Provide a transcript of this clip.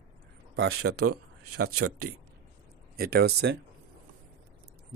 567। এটা হচ্ছে।